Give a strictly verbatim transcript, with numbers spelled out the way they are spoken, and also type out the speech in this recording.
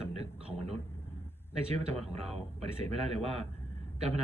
สำนึกของมนุษย์ ในชีวิตประจำวันของเราปฏิเสธไม่ได้เลยว่า การพนัน